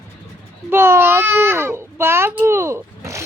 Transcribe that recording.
বাবু বাবু।